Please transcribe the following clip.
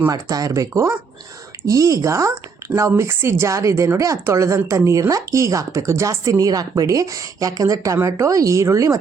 ಮಾಡ್ತಾ ಇರಬೇಕು. ಈಗ ನಾವು ಮಿಕ್ಸಿ ಜಾರ್ ಇದೆ ನೋಡಿ, ಅದು ತೊಳೆದಂಥ ನೀರನ್ನ ಈಗ ಹಾಕಬೇಕು. ಜಾಸ್ತಿ ನೀರು ಹಾಕಬೇಡಿ, ಯಾಕೆಂದರೆ ಟೊಮೆಟೊ, ಈರುಳ್ಳಿ ಮತ್ತು.